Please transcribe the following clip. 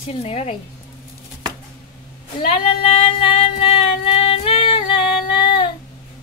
नाही बघा. ला ला ला ला ला ला ला ला ला.